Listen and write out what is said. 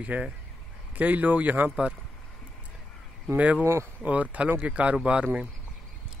है। कई लोग यहाँ पर मेवों और फलों के कारोबार में।